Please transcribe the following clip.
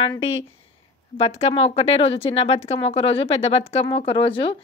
ఇలాంటి బతుకమ్మ ఒక్కటే రోజు, చిన్న బతుకమ్మ ఒక రోజు, పెద్ద బతుకమ్మ ఒక రోజు.